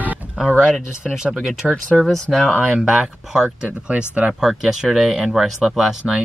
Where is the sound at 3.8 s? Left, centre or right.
Right.